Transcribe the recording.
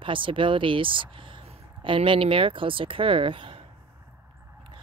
Possibilities, and many miracles occur.